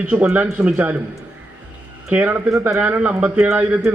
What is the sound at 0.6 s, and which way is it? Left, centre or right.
Speech, right.